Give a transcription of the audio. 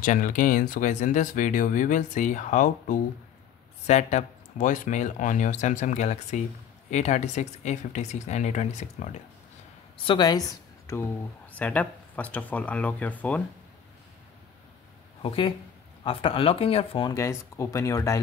Channel again. So guys, in this video we will see how to set up voicemail on your Samsung Galaxy A36, A56 and A26 model. So guys, to set up, first of all unlock your phone. Okay, after unlocking your phone guys, open your dial.